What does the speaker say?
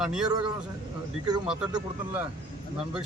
ನಿಯರ್ವಾಗಿ DK ಮಾತಾಡದೆ ಕೊಡ್ತಾನಲ್ಲ ನನ್ನ ಬಗ್ಗೆ.